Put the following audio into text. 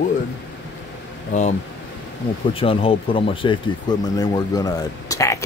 Wood. I'm gonna put you on hold, put on my safety equipment, then we're gonna attack.